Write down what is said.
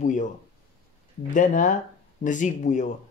بوویەوە. دەنا نزیک بوویەوە.